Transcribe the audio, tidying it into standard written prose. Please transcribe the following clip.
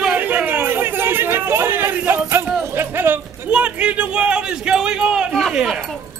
Hello. What in the world is going on here?